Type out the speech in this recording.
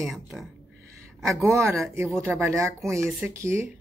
Agora, eu vou trabalhar com esse aqui.